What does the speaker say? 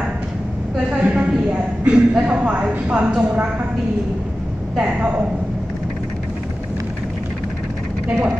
เพื่อเทิดพระเกียรติและถวายความจงรักภักดี แด่พระองค์ ในบท